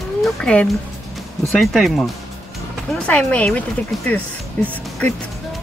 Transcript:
Nu cred. O să-i tăi, mă. Nu s-ai mei, uite-te cât îs. Îs cât.